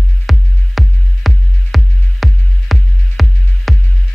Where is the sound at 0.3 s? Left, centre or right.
Centre.